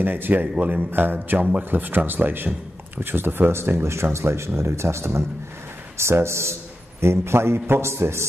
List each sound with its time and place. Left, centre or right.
0.0 s speech: right
0.9 s speech: right